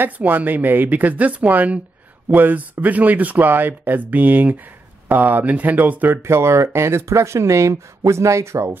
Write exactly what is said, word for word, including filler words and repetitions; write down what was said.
Next one they made, because this one was originally described as being uh, Nintendo's third pillar, and its production name was Nitro.